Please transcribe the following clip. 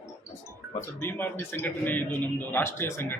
Sir, Bhim army ಸಂಘಟನೆ ಇದು ನಮ್ಮದು ರಾಷ್ಟ್ರೀಯ ಸಂಘಟನೆ.